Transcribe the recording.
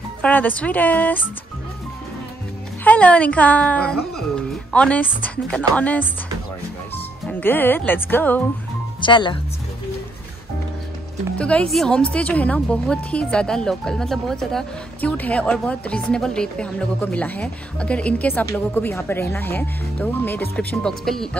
Farah the sweetest. Hello, Ninkan. Hello. Honest, Ninkan honest. How are you guys? I'm good. Let's go. चलो। तो guys ये home stay जो है ना बहुत ही ज़्यादा लोकल, मतलब बहुत ज़्यादा क्यूट है और बहुत रीजनेबल रेट पे हम लोगों को मिला है। अगर इनकेस आप लोगों को भी यहाँ पर रहना है तो मैं डिस्क्रिप्शन बॉक्स पे।